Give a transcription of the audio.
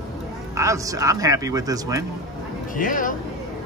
I'm happy with this win. Yeah.